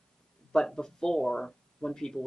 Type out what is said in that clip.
But before, when people